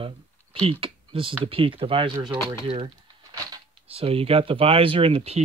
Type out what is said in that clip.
peak. This is the peak. The visor's over here. So you got the visor and the peak.